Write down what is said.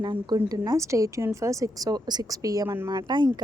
అనుకుంటున్నా. Stay tune for 6 PM అనమాట. ఇంకా.